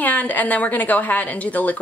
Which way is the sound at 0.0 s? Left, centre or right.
Left.